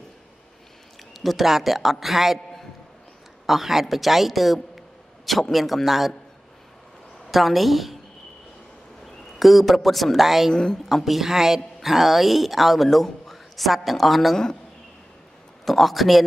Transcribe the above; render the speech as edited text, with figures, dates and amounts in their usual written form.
លុះត្រាតែអត់ហេតុ អស់ហេតុបច្ច័យទើបឈប់មានកំណើត។ ត្រង់នេះគឺព្រះពុទ្ធសម្ដែងអំពីហេតុ ហើយឲ្យមនុស្សសត្វទាំងអស់នឹងទាំងអស់គ្នា។